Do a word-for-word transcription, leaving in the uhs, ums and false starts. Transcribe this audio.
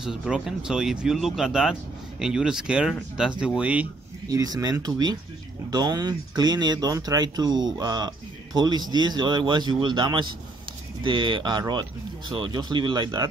Is broken. So if you look at that and you're scared, that's the way it is meant to be. Don't clean it, don't try to uh, polish this, otherwise you will damage the uh, rod. So just leave it like that.